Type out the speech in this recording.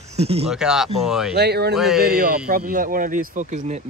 Look at that boy. Later on in the video, I'll probably let one of these fuckers nip.